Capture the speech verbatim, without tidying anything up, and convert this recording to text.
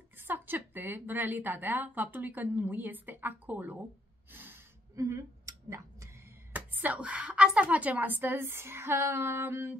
Să accepte realitatea faptului că nu este acolo. Mm-hmm. Da. So, asta facem astăzi. Um,